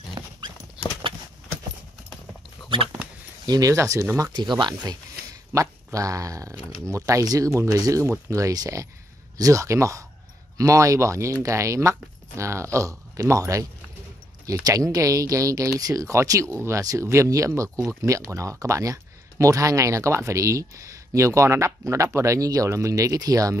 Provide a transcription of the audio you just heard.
Đấy. Không mắc. Nhưng nếu giả sử nó mắc thì các bạn phải bắt và một tay giữ, một người giữ, một người sẽ rửa cái mỏ, moi bỏ những cái mắc ở cái mỏ đấy để tránh cái sự khó chịu và sự viêm nhiễm ở khu vực miệng của nó các bạn nhé. 1-2 ngày là các bạn phải để ý. Nhiều con nó đắp vào đấy như kiểu là mình lấy cái thìa.